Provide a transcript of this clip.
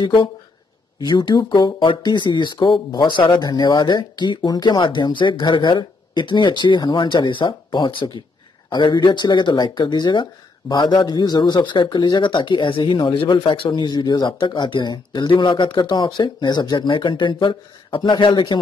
को, यूट्यूब को और टी सीरीज को बहुत सारा धन्यवाद है कि उनके माध्यम से घर घर इतनी अच्छी हनुमान चालीसा पहुंच सकी। अगर वीडियो अच्छी लगे तो लाइक कर दीजिएगा, भारद्वाज व्यू जरूर सब्सक्राइब कर लीजिएगा ताकि ऐसे ही नॉलेजेबल फैक्ट्स और न्यूज वीडियोस आप तक आते रहें। जल्दी मुलाकात करता हूं आपसे नए सब्जेक्ट नए कंटेंट पर। अपना ख्याल रखिए।